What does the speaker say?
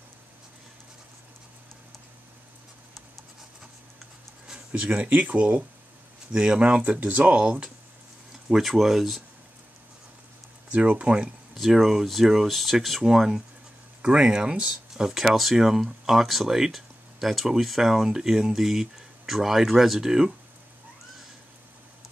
Is going to equal the amount that dissolved, which was 0.0061 grams of calcium oxalate. That's what we found in the dried residue.